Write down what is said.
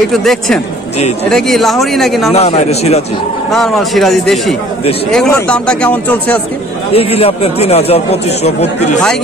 একটু দেখছেন। জি। এটা কি লাহোরি নাকি? না না, এটা সিরাজি। নরমাল সিরাজি, দেশি। দেশি। এগুলোর দামটা কেমন চলছে আজকে? এইগুলি আপনার 3000, 2500, 3200। ভাই।